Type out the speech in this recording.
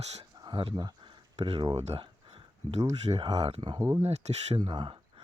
Гарна природа. Дуже гарно. Головне — тишина.